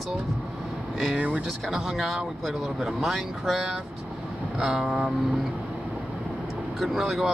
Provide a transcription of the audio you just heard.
And we just kind of hung out. We played a little bit of Minecraft. Couldn't really go